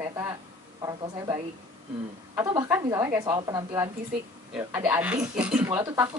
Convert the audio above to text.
Ternyata orang tua saya baik. Atau bahkan misalnya kayak soal penampilan fisik, ada adik yang semula tuh takut.